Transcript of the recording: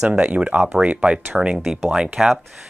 That you would operate by turning the blind cap.